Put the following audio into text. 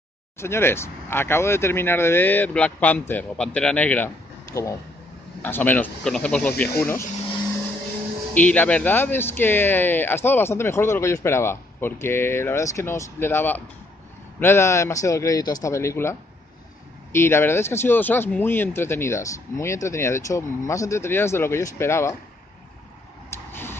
Señores, acabo de terminar de ver Black Panther o Pantera Negra, como más o menos conocemos los viejunos. Y la verdad es que ha estado bastante mejor de lo que yo esperaba, porque la verdad es que no le daba demasiado crédito a esta película. Y la verdad es que han sido 2 horas muy entretenidas, muy entretenidas. De hecho, más entretenidas de lo que yo esperaba.